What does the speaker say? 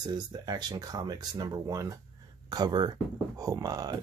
This is the Action Comics #1 cover homage.